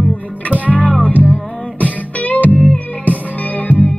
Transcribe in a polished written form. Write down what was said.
Cloud nine.